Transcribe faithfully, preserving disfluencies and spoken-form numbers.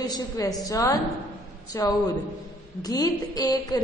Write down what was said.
જોઈશું ક્વેશ્ચન ચૌદ. ગીત એક.